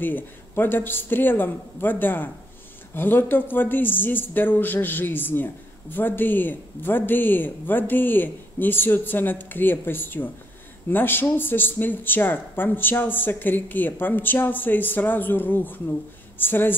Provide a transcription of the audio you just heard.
Под обстрелом вода. Глоток воды здесь дороже жизни. Воды, воды, воды несется над крепостью. Нашелся смельчак, помчался к реке, помчался и сразу рухнул.